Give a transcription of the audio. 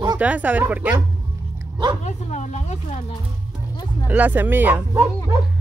Entonces, a ver por qué. La semilla.